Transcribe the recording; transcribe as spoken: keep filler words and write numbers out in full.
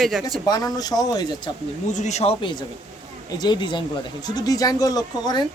ঠিক আছে, বানানো সহ হয়ে যাচ্ছে, আপনি মজুরি সহ পেয়ে যাবেন। এই যে এই ডিজাইনগুলো দেখেন, শুধু ডিজাইনগুলো লক্ষ্য করেন।